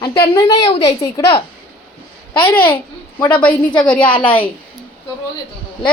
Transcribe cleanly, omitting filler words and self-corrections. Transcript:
आणि त्यांना नाही येऊ द्यायचं इकडं. काय रे, मोठ्या बहिणीच्या घरी आलाय. तो रोज येतो तो. लय.